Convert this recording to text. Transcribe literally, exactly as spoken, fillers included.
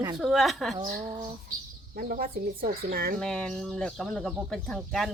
ชั่ว โอ้ มันบอกว่าสิมีโชคสิหมาน แมนแล้วก็มันก็บ่เป็นทางการ